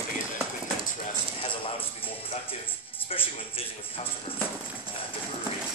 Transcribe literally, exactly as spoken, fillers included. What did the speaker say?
Again, I couldn't stress, has allowed us to be more productive, especially when visiting with customers at the brewery.